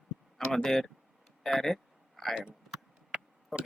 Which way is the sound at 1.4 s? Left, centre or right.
Centre.